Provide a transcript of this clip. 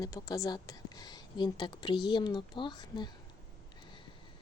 Не показати. Він так приємно пахне.